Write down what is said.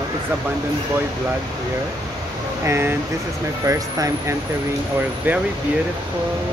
It's Abandoned Boy Vlog here, and this is my first time entering our very beautiful